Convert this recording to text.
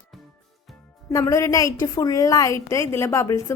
നമ്മളൊരു നൈറ്റ് ഫുള്ളായിട്ട് ഇതിലെ ബബിൾസ്